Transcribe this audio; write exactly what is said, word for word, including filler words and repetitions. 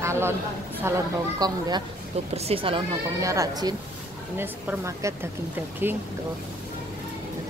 Salon salon Hongkong ya, tuh bersih salon Hongkongnya, rajin. Ini supermarket daging-daging tuh.